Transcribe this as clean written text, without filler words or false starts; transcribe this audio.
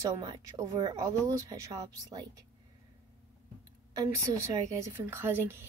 So much over all the Littlest Pet Shops. Like, I'm so sorry guys if I'm causing